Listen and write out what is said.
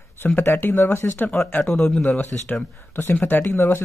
Sympathetic nervous system और autonomic nervous system. तो sympathetic nervous